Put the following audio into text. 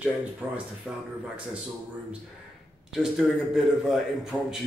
James Price, the founder of accessALL Rooms. Just doing a bit of impromptu